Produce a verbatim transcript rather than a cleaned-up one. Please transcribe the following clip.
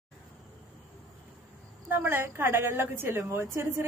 നമ്മള് കടകളിലൊക്കെ ചെല്ലുമ്പോൾ ചെറിയ ചെറിയ